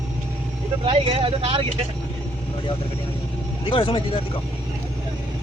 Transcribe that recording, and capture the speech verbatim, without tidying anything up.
ಇದು ಫ್ರೈಗೆ, ಅದು ಕಾರ್ಗೆ. ನೋಡಿ ಯಾವ ಥರ ಕಟಿಂಗ್. ದಿಕ್ಕೋ ಸುಮಿತ್, ಇದು ದಿಕ್ಕೋ.